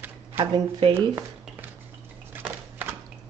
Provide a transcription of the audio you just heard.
Having faith.